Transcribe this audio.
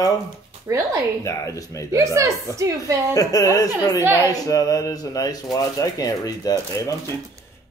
Really? Nah, I just made that up. You're so stupid. It is pretty nice, though. That is a nice watch. I can't read that, babe. I'm too.